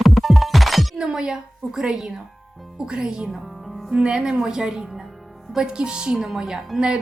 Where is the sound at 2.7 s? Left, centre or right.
Centre.